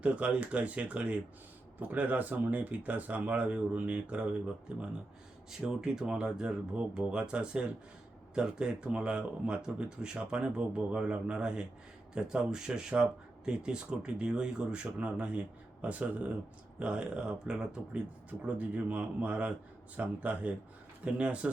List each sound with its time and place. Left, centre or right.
0.0 s speech: right
5.6 s speech: centre; by 16.3 s right
16.8 s speech: centre
18.3 s speech: right